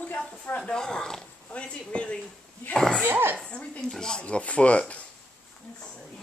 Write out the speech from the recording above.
Look out the front door. Oh, is it really? Yes. Yes. It's Everything's white. a foot. Let's see.